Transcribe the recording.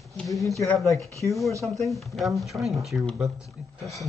Didn't you have like Q or something? I'm trying Q, but it doesn't.